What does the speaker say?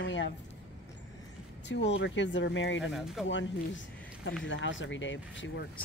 We have two older kids that are married and one who's comes to the house every day. She works.